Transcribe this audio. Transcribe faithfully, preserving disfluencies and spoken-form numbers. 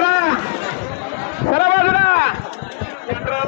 सरा बाजूला.